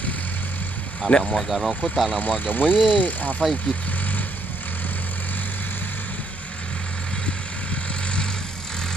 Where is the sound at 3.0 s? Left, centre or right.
Left.